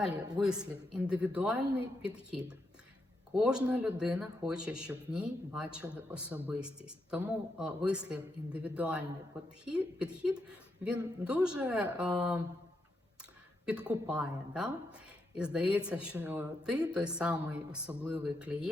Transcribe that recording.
Далі вислів "індивідуальний підхід". Кожна людина хоче, щоб в ній бачили особистість. Тому вислів "індивідуальний підхід", він дуже підкупає. Да? І здається, що ти той самий особливий клієнт.